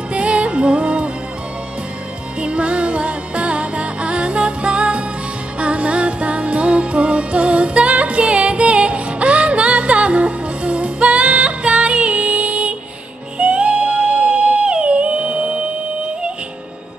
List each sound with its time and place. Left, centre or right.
0.1 s music: right
2.4 s music: right